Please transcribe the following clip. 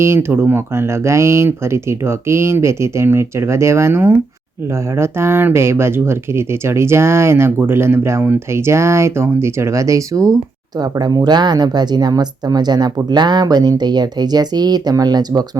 થોડું મોખણ લગાવીને ફરીથી ઢોકીને 2થી 3 મિનિટ ચડવા દેવાનું. લહેડો તાણ બે બાજુ હરખી રીતે ચડી જાય અને ગોલ્ડન બ્રાઉન થઈ જાય તો સુધી ચડવા દઈશું. તો આપણા મૂરા અને ભાજીના મસ્ત મજાના પુડલા બનીને તૈયાર થઈ જશે. તમારા લંચ બોક્સમાં.